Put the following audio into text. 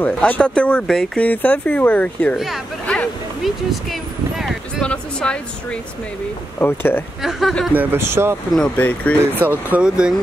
I thought there were bakeries everywhere here. Yeah, but we just came from there. Just one of the side streets, maybe. Okay. They have a shop, no bakery. They sell clothing.